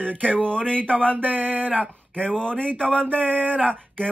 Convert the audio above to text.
Qué bonita bandera, qué bonita bandera, qué